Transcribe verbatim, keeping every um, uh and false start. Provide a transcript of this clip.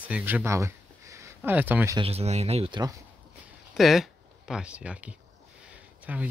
Sobie grzebały. Ale to myślę, że zadanie na jutro. Ty, patrzcie jaki. Cały